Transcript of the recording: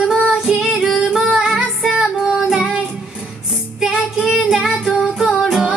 も昼も朝もない素敵なところ。